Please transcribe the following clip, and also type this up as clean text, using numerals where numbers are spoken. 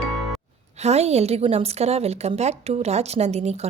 Hi, ಎಲ್ರಿಗೂ ನಮಸ್ಕಾರ. Welcome back to Raj Nandini.